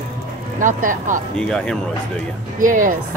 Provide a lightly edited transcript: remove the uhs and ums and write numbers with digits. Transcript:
Not that hot. You got hemorrhoids, do you? Yes.